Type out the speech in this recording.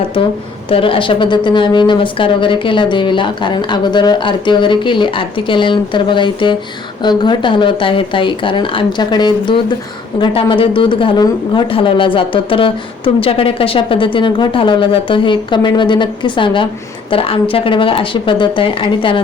जातो. तर अशा पद्धतीने आम्ही नमस्कार वगैरे केला देवीला, कारण अगोदर आरती वगैरे केली. आरती केल्यानंतर बघा इथे घट हलवत आहे ताई, कारण आमच्याकडे दूध घटामध्ये दूध घालून घट हलवला जातो. तर तुमच्याकडे कशा पद्धतीनं घट हलवला जातो हे कमेंटमध्ये नक्की सांगा. तर आमच्याकडे बघा अशी पद्धत आहे. आणि त्यानंतर.